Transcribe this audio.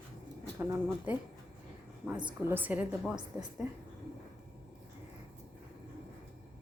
এখন ওর মধ্যে মাছগুলো ছেড়ে দেবো আস্তে আস্তে।